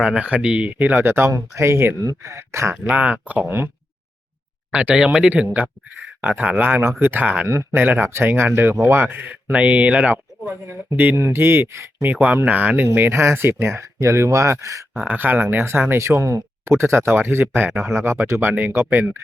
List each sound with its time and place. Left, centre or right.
0.0 s speech: centre
0.7 s speech: right
2.7 s speech: centre
4.7 s speech: centre
6.2 s speech: centre
7.4 s speech: right; by 10.5 s centre
10.7 s speech: right
12.0 s speech: right
15.0 s speech: right